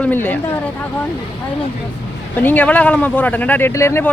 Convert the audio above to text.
இல்லையா? எந்த ஒரு தகவலும் இல்லை. 15 வருஷம். இப்போ நீங்கள் எவ்வளோ காலமாக போராட்டம்? 2008லேருந்தே.